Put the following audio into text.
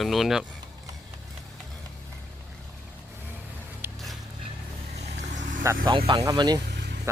ตรงนู้นครับ ตัดสองฝั่งครับวันนี้